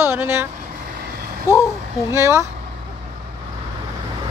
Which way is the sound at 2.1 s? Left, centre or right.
Right.